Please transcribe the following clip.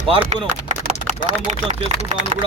పార్కును ప్రారంభోత్సవం చేసుకుంటామని కూడా.